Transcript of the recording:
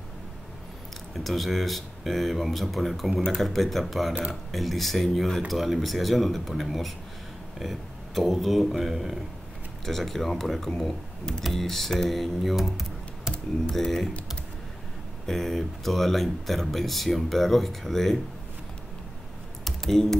Entonces vamos a poner como una carpeta para el diseño de toda la investigación, donde ponemos todo. Entonces aquí lo vamos a poner como diseño de toda la intervención pedagógica, de